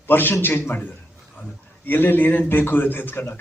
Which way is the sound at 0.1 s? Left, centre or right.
Left.